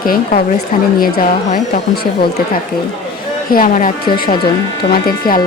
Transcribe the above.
কবরস্থানে নিয়ে যাওয়া হয় তখন সে বলতে থাকে, হে আমার আত্মীয় স্বজন, তোমাদেরকে আল্লাহ।